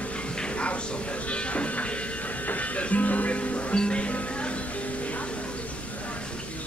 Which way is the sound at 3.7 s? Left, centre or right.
Left.